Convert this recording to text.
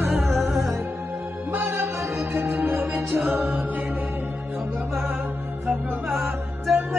Ma la bëgg te duma weccoo keneen. Xam nga ma, xam nga ma.